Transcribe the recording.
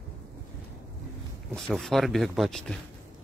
Все в фарбі, як бачите.